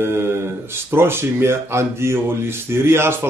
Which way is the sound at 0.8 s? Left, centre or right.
Right.